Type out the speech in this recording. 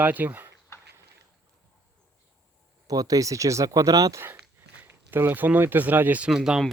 По 1000 за квадрат. Телефонуйте, з радістю надам.